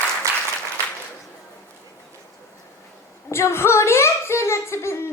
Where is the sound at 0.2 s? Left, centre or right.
Right.